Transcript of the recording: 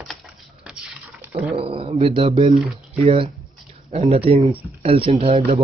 with the bill here and nothing else inside the box.